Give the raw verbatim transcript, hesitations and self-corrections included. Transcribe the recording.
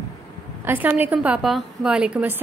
अस्सलाम वालेकुम पापा। वालेकुम।